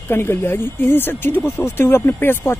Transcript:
निकल जाएगी। इन्हीं सब चीज़ों को सोचते हुए अपने पेज को।